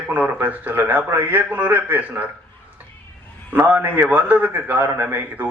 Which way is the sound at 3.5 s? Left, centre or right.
Right.